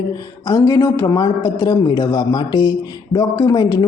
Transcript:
અંગેનું પ્રમાણપત્ર મેળવવા માટે ડોક્યુમેન્ટનું.